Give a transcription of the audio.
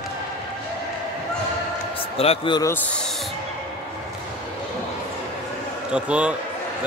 Bırakmıyoruz. Topu.